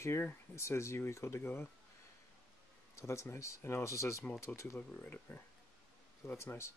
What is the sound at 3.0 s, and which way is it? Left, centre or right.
Speech, left.